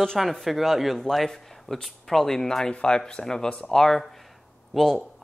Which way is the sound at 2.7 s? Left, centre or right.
Left.